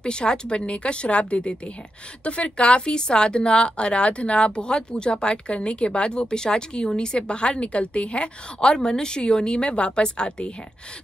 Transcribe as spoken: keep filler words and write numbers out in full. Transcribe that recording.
पिशाच बनने का श्राप दे देते हैं। तो फिर काफी साधना आराधना, बहुत पूजा पाठ करने के बाद वो पिशाच की योनि से बाहर निकलते हैं और मनुष्य योनि में वापस आते हैं।